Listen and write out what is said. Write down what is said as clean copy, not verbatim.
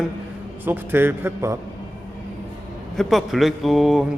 소프테일 팻밥 블랙도 한.